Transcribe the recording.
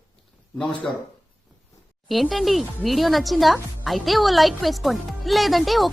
నమస్కారం. ఏంటండి, వీడియో నచ్చిందా? అయితే ఓ లైక్ వేసుకోండి, లేదంటే ఓ